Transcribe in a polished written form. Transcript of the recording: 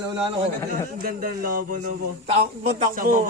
Wala na kagad. Ang ganda ng laban na ba? Takbo, takbo.